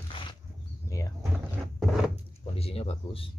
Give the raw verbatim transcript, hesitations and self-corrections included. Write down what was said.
Ini ya, kondisinya bagus.